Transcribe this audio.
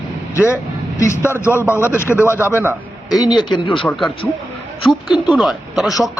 যে তিস্তার জল বাংলাদেশকে দেওয়া যাবে না, এই নিয়ে কেন্দ্রীয় সরকার চুপ। চুপ কিন্তু নয়, তারা সক্রিয়।